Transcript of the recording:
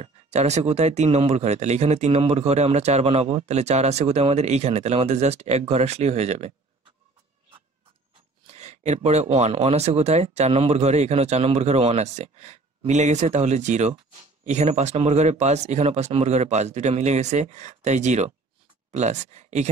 4 আছে কোথায়? 3 নম্বর ঘরে, তাহলে এখানে 3 নম্বর ঘরে আমরা 4 বানাবো। তাহলে 4 আছে কোথায় আমাদের? এইখানে, তাহলে আমাদের জাস্ট এক ঘর আসলেই হয়ে যাবে। এরপরে 1, 1 আছে কোথায়? 4 নম্বর ঘরে, এখানেও 4 নম্বর ঘরে 1 আছে, মিলে গেছে, তাহলে 0। এখানে 5 নম্বর ঘরে 5, এখানেও 5 নম্বর ঘরে 5, দুইটা মিলে গেছে, তাই 0 প্লাস এখানে।